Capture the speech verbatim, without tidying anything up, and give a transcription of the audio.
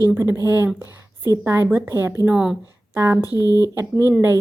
อิงเพชรแพงสิตายเบิดแถบพี่น้อง ตามที่แอดมินได้